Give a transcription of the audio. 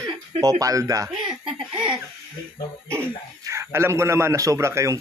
O palda. Alam ko naman na sobra kayong